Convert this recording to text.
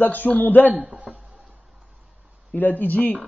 Actions mondaines. Il dit.